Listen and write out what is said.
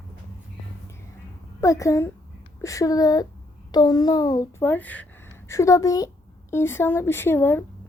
Bakın, şurada download var. Şurada bir insanlı bir şey var.